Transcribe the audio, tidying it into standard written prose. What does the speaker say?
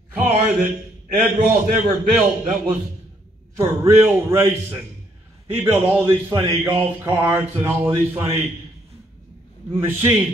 Car that Ed Roth ever built that was for real racing. He built all these funny golf carts and all of these funny machines.